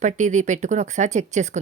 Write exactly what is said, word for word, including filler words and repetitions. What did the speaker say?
పట్టీది పెట్టుకుని ఒకసారి చెక్ చేసుకుందాం.